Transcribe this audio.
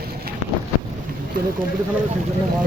বিকেলে কম্পিটিশন হবে, সেই জন্য মাল।